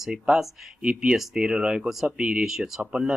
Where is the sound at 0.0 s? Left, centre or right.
Centre; by 2.4 s right.